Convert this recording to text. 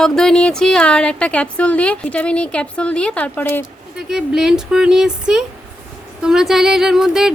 টক দই নিয়েছি আর একটা ক্যাপসুল দিয়ে, vitamin E capsule দিয়ে তারপরে এটাকে ব্লেন্ড করে নিয়ে এসেছি। তোমরা চাইলে এটার মধ্যে